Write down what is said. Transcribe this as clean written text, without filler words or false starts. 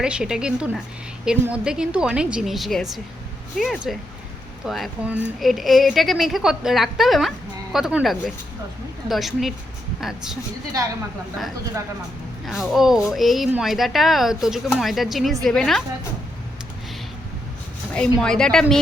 সেটা কিন্তু না, এর মধ্যে কিন্তু অনেক জিনিস গেছে, ঠিক আছে? তো এখন এটাকে মেখে কত রাখতে হবে মা? হ্যাঁ। কতক্ষণ রাখবে? 10 মিনিট। 10 মিনিট, আচ্ছা। ও, এই ময়দাটা তোজোকে ময়দার জিনিস দেবে না, এই ময়দাটা।